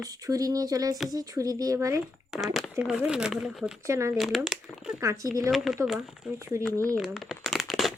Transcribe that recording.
ছুরি নিয়ে চলে এসেছি, ছুরি দিয়ে এবারে কাটতে হবে, না হলে হচ্ছে না। দেখলাম কাঁচি দিলেও হতো, বা আমি ছুরি নিয়ে এলাম।